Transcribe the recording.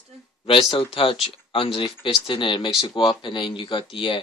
Redstone touch underneath piston and it makes it go up, and then you got the